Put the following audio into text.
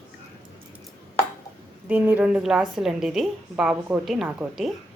దీన్ని 2 గ్లాసులు అండి, ఇది బాబుకోటి నాకోటి.